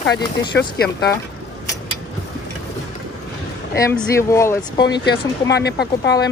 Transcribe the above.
Ходить еще с кем-то. MZ Wallets. Помните, я сумку маме покупала.